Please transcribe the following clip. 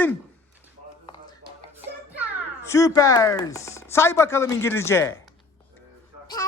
Süper. Say bakalım İngilizce.